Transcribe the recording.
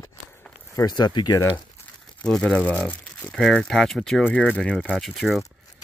First up, you get a little bit of a repair patch material here, dynamic patch material.